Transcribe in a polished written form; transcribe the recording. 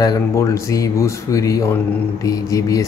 Dragon Ball Z Buu's Fury on the GBA.